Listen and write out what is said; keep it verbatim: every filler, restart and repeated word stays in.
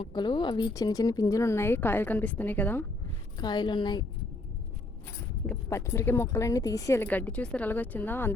మొక్కలు అవి చిన్న చిన్న పింజలు ఉన్నాయి, కాయలు కనిపిస్తున్నాయి కదా, కాయలు ఉన్నాయి. ఇంకా పచ్చిమిరపకాయ మొక్కలన్నీ తీసేయాలి. గడ్డి చూస్తారు ఎలాగొచ్చిందో.